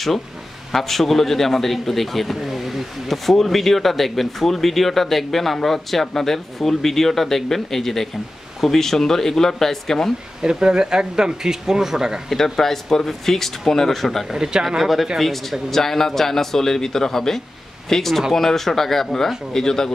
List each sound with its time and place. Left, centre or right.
0.7 s a man's voice: centre
10.4 s speech: right
12.3 s a man's voice: centre
14.3 s speech: centre
14.8 s speech: centre
15.7 s a man's voice: centre